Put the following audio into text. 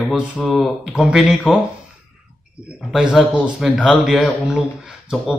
वो कंपनी को पैसा को उसमें डाल दिया है। उन लोग जो।